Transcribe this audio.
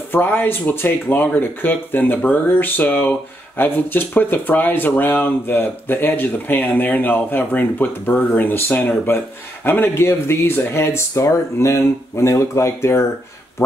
Fries will take longer to cook than the burger, so I've just put the fries around the edge of the pan there, and I'll have room to put the burger in the center. But I'm going to give these a head start, and then when they look like they're